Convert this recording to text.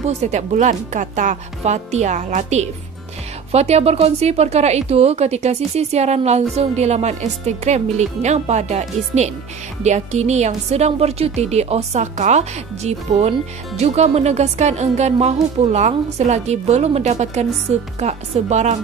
Setiap bulan, kata Fathia Latiff. Fathia berkongsi perkara itu ketika sisi siaran langsung di laman Instagram miliknya pada Isnin. Dia kini yang sedang bercuti di Osaka, Jepun, juga menegaskan enggan mahu pulang selagi belum mendapatkan sebarang.